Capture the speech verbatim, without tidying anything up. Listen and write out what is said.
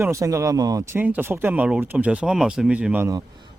생각하면 진짜 속된 말로 우리 좀 죄송한 말씀이지만은.